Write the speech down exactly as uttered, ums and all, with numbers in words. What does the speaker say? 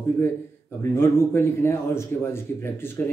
पे, अपनी नोटबुक पे लिखना है और उसके बाद इसकी प्रैक्टिस करें।